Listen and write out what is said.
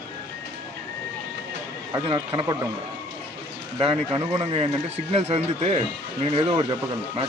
అది నాకు కనపడడం లేదు. దానికి అనుగుణంగా ఏంటంటే సిగ్నల్స్ అందితే నేను ఏదో ఒకటి చెప్పగలను. నాకు.